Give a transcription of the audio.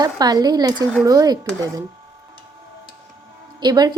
পারলে এলাচের গুঁড়োও একটু দেবেন। এবার।